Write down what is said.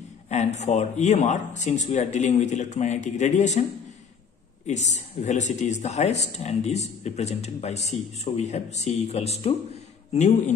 And for EMR, since we are dealing with electromagnetic radiation, its velocity is the highest and is represented by C. So we have C equals to nu.